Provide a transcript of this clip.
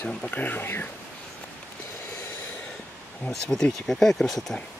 Я вам покажу их. Вот смотрите, какая красота.